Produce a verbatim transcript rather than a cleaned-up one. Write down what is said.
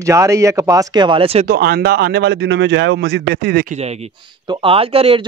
जा रही है कपास के हवाले से, तो आइंदा आने वाले दिनों में जो है वो मज़ीद बेहतरी देखी जाएगी। तो आज का रेट।